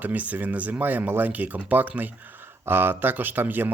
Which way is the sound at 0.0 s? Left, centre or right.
Right.